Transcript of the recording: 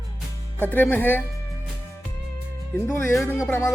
ఖతరే మే high. హిందువులు ఏ విధంగా ప్రమాదం.